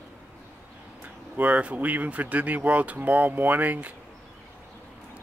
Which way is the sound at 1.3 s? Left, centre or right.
Right.